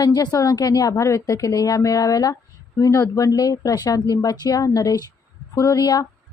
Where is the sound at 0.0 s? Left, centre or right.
Left.